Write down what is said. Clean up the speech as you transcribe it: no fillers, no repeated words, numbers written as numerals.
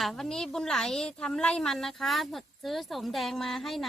วันนี้บุญไหลทำไร่มันนะคะ ซื้อสมแดงมาให้นะ